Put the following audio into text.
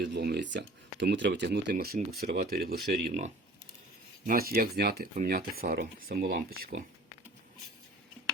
Відломується. Тому треба тягнути машину, буксирувати лише рівно. Значить, як зняти, поміняти фару, саму лампочку.